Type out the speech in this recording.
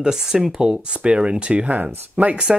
The simple spear in two hands. Makes sense?